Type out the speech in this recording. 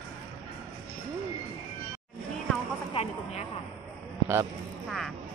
ที่น้องเขาสแกนอยู่ตรงเนี้ยค่ะ ครับ ค่ะ